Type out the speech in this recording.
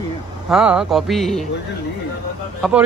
हाँ कॉपी। अब।